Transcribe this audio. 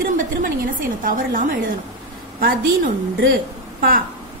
திரும்ப திரும்ப நீங்க என்ன செய்யணும்? தவறு இல்லாம எழுதணும். 11 ப.